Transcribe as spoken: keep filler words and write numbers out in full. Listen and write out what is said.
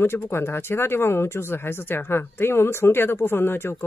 我们就不管它，其他地方我们就是还是这样哈。等于我们重叠的部分呢，就。